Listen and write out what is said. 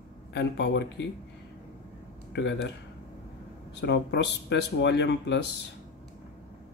and power key together. So now press volume plus.